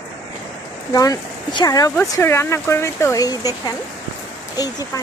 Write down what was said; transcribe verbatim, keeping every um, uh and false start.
কারণ সারা বছর রান্না করবে তো। এই দেখেন, এই যে পানি।